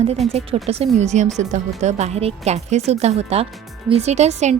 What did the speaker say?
त्यांचं एक छोटंसं म्युझियमसुद्धा होतं. बाहेर एक कॅफेसुद्धा होता. Visitor centre.